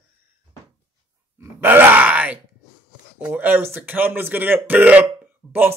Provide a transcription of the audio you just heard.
Bye-bye! Or else the camera's gonna get bust.